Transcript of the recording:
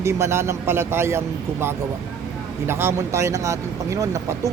Mananampalatayang gumagawa. Hinahamon tayo ng ating Panginoon na patuloy.